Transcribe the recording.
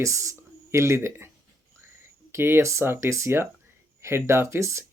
ಎಲ್ಲಿದೆ? ಕೆಎಸ್ಆರ್ಟಿಸಿಯ head office.